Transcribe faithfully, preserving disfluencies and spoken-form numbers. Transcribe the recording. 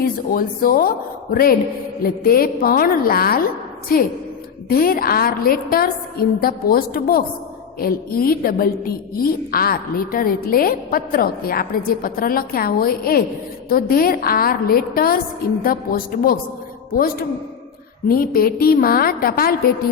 Is also red એટલે તે પણ લાલ છે. There are letters in the post box. L E double T E R letter એટલે પત્ર, કે આપણે જે પત્ર લખ્યા હોય એ. તો there are letters in the post box. પોસ્ટની પેટીમાં, ટપાલ પેટી.